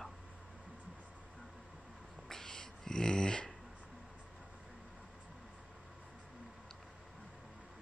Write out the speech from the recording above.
Yeah.